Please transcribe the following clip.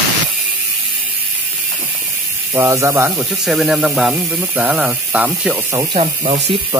Và giá bán của chiếc xe bên em đang bán với mức giá là 8.600.000 bao ship.